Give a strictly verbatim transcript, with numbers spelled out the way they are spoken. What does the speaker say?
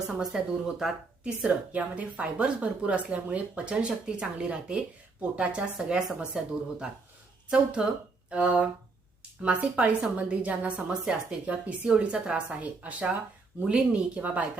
समस्या दूर होतात. तिसरं, यामध्ये फायबर्स भरपूर असल्यामुळे पचनशक्ती चांगली राहते, पोटाच्या सगळ्या समस्या दूर होतात. चौथं, मासिक पाळी संबंधित ज्यांना समस्या असतील किंवा पीसीओडीचा त्रास आहे अशा मुलींनी किंवा बायका.